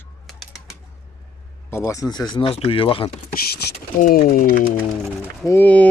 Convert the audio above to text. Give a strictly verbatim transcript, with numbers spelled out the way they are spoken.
Babasının sesini nasıl duyuyor bakın. Şşt, şşt. Oo. Oo.